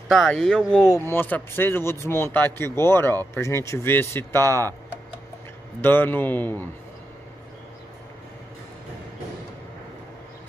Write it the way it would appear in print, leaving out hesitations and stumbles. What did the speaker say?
Tá, e eu vou mostrar pra vocês, eu vou desmontar aqui agora, ó, pra gente ver se tá dando.